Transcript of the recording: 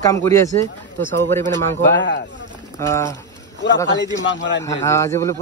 কাম কৰি আছে। তো চাব পাৰে এইপিনে মাংস। পুৰা ফালি দি মাংস ৰান্ধি আছে। আজি বোলে।